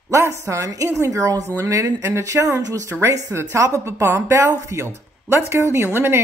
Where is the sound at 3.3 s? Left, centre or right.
Right.